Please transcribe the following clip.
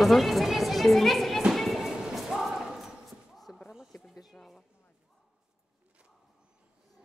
Ага, собралась и побежала.